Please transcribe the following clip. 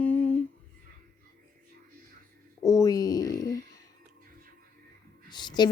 Oy. İşte.